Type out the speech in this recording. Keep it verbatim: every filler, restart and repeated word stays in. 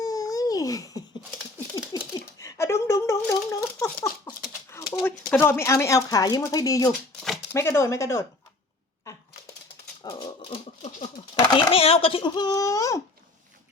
ย อะดุงดุงดุงดุงดุง โอ้ยกระโดดไม่เอาไม่เอาขายังไม่ค่อยดีอยู่ ไม่กระโดดไม่กระโดด อ่ะ เออ กะทิไม่เอากะทิอื้อหือ